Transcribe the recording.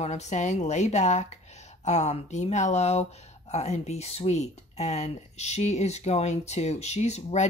What I'm saying? Lay back, be mellow, and be sweet. And she's ready.